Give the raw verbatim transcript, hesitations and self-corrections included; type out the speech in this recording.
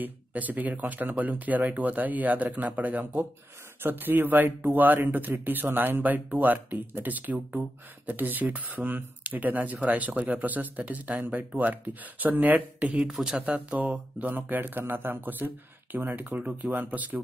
Specific constant volume three R by two होता है, ये याद रखना पड़ेगा हमको। So three by two R into three T, so nine by two R T, that is Q two, that is heat heat energy for isochoric process, that is nine by two R T. So net heat पूछा था तो दोनों को add करना था हमको सिर्फ, Q net equal to Q one plus Q.